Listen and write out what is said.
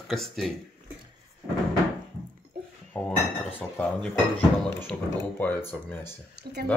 Костей. Ой, красота. Николь уже нам это что-то колупается в мясе. Да?